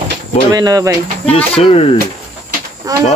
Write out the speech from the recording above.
Boy. Bye-bye na, bye-bye. Yes, sir.